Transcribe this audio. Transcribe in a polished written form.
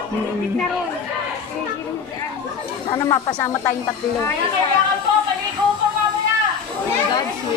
Na ron. Sana mapasama tayong tatlo. Kailangan po, maligo po mamaya. God's.